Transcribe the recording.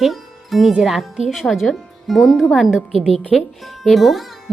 নিজের আত্মীয় স্বজন বন্ধু বান্ধবকে দেখে এবং।